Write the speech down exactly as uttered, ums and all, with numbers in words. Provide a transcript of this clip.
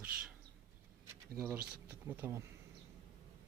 Vidaları sıktık mı tamam.